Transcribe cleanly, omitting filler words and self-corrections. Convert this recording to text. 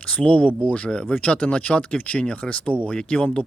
Слово Боже, вивчати начатки вчення Христового, які вам